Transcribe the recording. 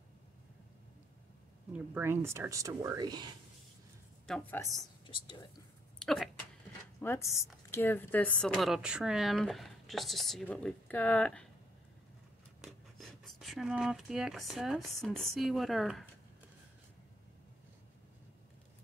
And your brain starts to worry. Don't fuss, just do it. Okay, let's give this a little trim just to see what we've got. Let's trim off the excess and see what our